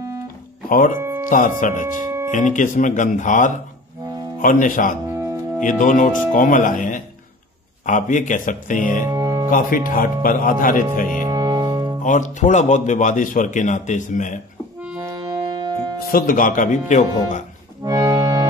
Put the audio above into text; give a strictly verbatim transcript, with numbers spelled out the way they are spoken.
और तार षडज, यानी कि इसमें गंधार और निषाद ये दो नोट्स कोमल आए हैं। आप ये कह सकते हैं काफी ठाट पर आधारित है ये, और थोड़ा बहुत विवादी स्वर के नाते इसमें शुद्ध गा का भी प्रयोग होगा।